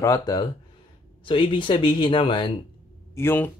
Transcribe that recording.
Throttle. So, ibig sabihin naman, yung